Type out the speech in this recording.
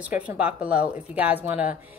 Description box below if you guys want to